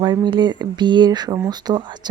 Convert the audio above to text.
সবাই মিলে বিয়ের সমস্ত আচার।